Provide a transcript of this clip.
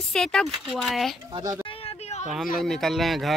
Setup हुआ है। तो हम लोग निकल रहे हैं घर।